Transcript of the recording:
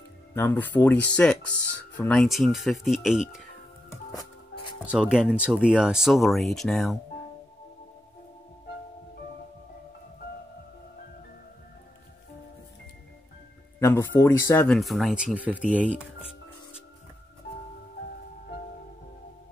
Number 46 from 1958. So again, until the Silver Age now. Number 47 from 1958.